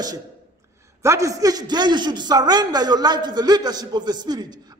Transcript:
That is, each day you should surrender your life to the leadership of the Spirit.